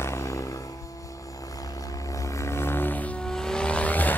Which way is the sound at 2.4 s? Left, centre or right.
Left.